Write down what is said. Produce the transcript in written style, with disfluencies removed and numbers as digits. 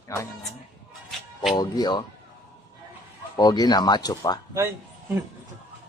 Ayan, oh. Pogi, oh. Pogi na, macho pa. Ay.